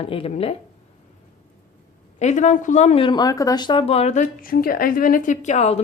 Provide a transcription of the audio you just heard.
Elimle. Eldiven kullanmıyorum arkadaşlar bu arada, çünkü eldivene tepki aldım.